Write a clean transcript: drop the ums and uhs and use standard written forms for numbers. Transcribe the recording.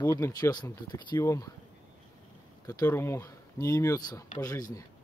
Свободным частным детективом, которому не имется по жизни.